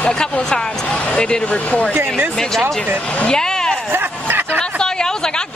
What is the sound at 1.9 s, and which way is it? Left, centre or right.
Speech, right.